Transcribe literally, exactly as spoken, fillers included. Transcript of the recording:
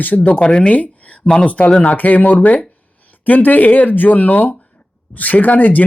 নিষিদ্ধ করেনি, মানুষ তাহলে না খেয়ে মরবে। কিন্তু এর জন্য সেখানে।